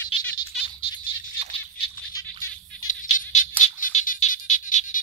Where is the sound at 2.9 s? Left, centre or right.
Centre.